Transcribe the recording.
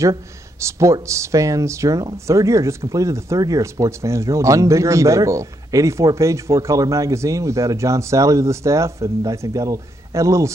Sports Fans Journal. Third year, just completed the third year of Sports Fans Journal. Getting bigger and better. 84-page, four-color magazine. We've added John Salley to the staff, and I think that'll add a little